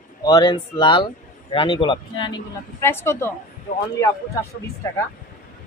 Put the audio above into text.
Orange, লাল, রানী গোলাপি। রানী গোলাপি। Price কত? তো অনলি আপু 420 টাকা।